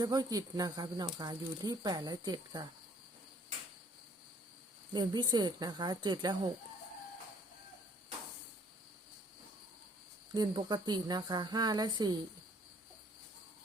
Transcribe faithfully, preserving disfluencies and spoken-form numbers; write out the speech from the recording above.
ฉพาะกิจนะคะพี่น้องค่ะอยู่ที่แปดและเจ็ดค่ะ เด่นพิเศษนะคะเจ็ดและหก เด่นปกตินะคะห้าและสี่